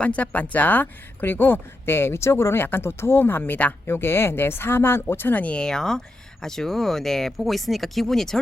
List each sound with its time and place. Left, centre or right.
0.0 s speech: left
3.8 s speech: left
5.5 s speech: centre